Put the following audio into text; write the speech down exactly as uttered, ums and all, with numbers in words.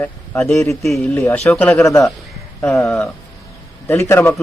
ಅದೇ ರೀತಿ ಇಲ್ಲಿ ಅಶೋಕನಗರದ ಆ, ದಲಿತರ ಮಕ್ಕಳು.